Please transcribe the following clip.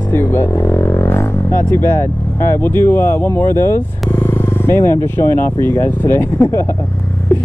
Too, but not too bad. All right, we'll do one more of those. Mainly I'm just showing off for you guys today.